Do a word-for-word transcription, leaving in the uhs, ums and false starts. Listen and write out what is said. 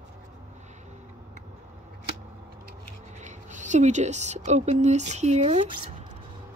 So we just open this here.